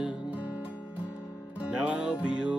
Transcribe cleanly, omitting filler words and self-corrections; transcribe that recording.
Now I'll be